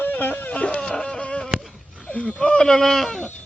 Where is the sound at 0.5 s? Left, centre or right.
Left.